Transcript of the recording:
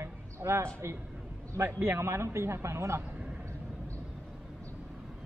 แล้วไอ้ เบี่ยงออกมาต้องตีทางฝั่งนู้นเหรอ?